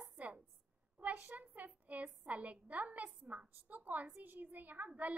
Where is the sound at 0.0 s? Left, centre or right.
Right.